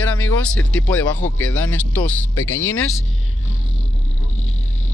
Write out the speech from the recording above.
Amigos, el tipo de bajo que dan estos pequeñines.